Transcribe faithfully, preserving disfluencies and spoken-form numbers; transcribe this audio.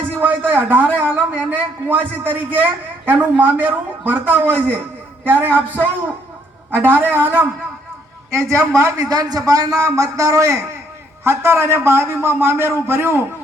હોય તો અઢારે આલમ એને કુંવાસી તરીકે એનું મામેરું ભરતા હોય છે. ત્યારે આપ સૌ અઢારે આલમ એ જેમ વાવ વિધાનસભાના મતદારોએ સત્તર અને બાવીસમાં મામેરું ભર્યું.